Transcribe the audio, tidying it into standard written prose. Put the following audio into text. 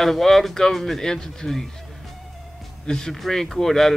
Out of all the government entities, the Supreme Court, out